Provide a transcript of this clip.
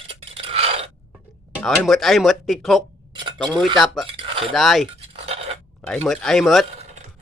เอาให้หมดเอาให้หมดติดครกต้องมือจับอะเสียดาย ไอ้หมดไอ้หมด